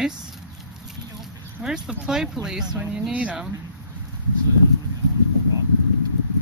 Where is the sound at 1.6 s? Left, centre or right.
Centre.